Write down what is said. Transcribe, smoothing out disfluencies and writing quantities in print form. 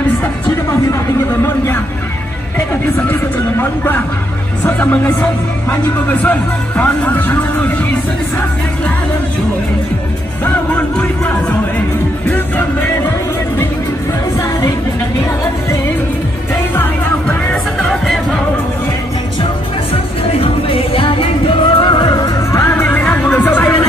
Chỉ được bao hy vọng tình yêu về món nhà. Tết là cái sản xuất là món quà. Sắp ra mừng ngày xuân, hoa như mừng ngày xuân. Con chú chỉ xuân sắp nhanh lá lên rồi, bao buồn vui qua rồi, đưa con về với yên bình với gia đình là nghĩa ân tình. Cây mai nào khoe sắc đó đẹp màu, nhẹ nhàng trong các xuân tươi hồng về nhà nhanh thôi. Ba mẹ đang ngồi sau tay.